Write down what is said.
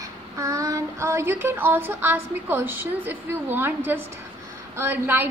And you can also ask me questions if you want. Just write.